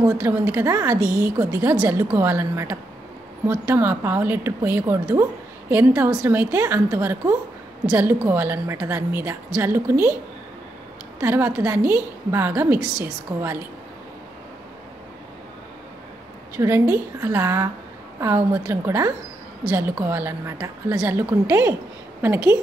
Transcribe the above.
మూత్రం ఉంది కదా, అది కొద్దిగా జల్లుకోవాలన్నమాట. మొత్తం ఆ పావు లీటర్ పోయకూడదు, ఎంత అవసరమైతే అంతవరకు జల్లుకోవాలన్నమాట. దాని మీద జల్లుకుని తర్వాత దాన్ని బాగా మిక్స్ చేసుకోవాలి. చూడండి, అలా ఆవు మూత్రం కూడా జల్లుకోవాలన్నమాట. అలా జల్లుకుంటే మనకి